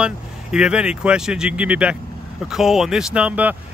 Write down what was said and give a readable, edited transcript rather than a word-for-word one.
If you have any questions, you can give me back a call on this number.